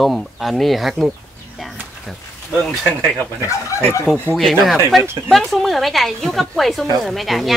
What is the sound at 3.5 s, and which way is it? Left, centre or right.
Speech, left.